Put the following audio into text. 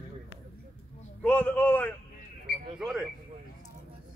Gol, ovaj, gore.